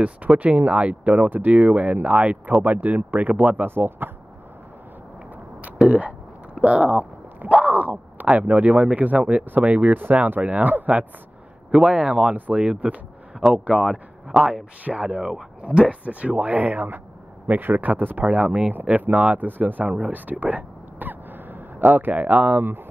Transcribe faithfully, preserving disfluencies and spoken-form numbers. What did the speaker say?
Is twitching, I don't know what to do, and I hope I didn't break a blood vessel. I have no idea why I'm making so, so many weird sounds right now. That's who I am, honestly. Oh god, I am Shadow. This is who I am. Make sure to cut this part out, me. If not, this is gonna sound really stupid. Okay, um...